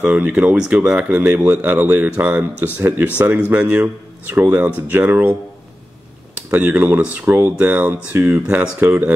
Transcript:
You can always go back and enable it at a later time. Just hit your settings menu, scroll down to general, then you're going to want to scroll down to passcode.